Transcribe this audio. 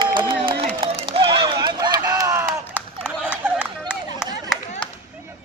Lagunya ini.